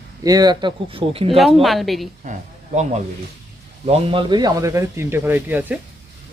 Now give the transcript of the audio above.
এ একটা খুব শৌখিন গাছ। Long mulberry. হ্যাঁ, long mulberry. Long mulberry আমাদের কাছে তিনটে ভ্যারাইটি আছে।